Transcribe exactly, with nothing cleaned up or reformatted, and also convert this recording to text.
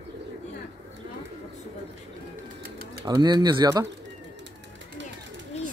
Ale nie, nie zjada? Nie.